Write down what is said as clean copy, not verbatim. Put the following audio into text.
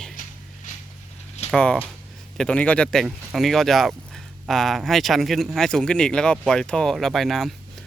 ก็เดี๋ยวตรงนี้ก็จะแต่งตรงนี้ก็จะ ให้ชันขึ้นให้สูงขึ้นอีกแล้วก็ปล่อยท่อระบายน้ำ